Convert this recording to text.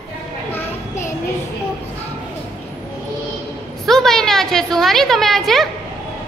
શું બન્યા છે સુહાની તમે આજે?